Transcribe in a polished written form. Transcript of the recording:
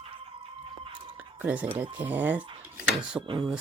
그래서 이렇게.